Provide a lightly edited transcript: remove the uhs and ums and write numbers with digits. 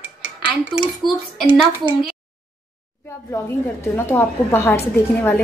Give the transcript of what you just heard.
And 2 scoops enough होंगे। आप vlogging करते हो ना तो आपको बाहर से देखने वाले।